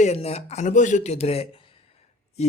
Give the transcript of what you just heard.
ಅನುಭವಿಸುತ್ತಿದ್ದರೆ ಈ.